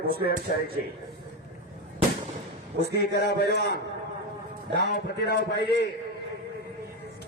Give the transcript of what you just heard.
भोसले शाळेचे. कुस्ती करा पैलवान, डाव प्रतिडाव पाहिजे.